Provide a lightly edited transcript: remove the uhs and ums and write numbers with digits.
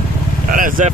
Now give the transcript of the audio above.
Cara, Zé.